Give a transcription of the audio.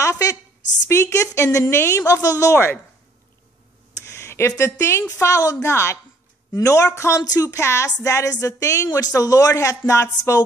Prophet speaketh in the name of the Lord, if the thing follow not, nor come to pass, that is the thing which the Lord hath not spoken.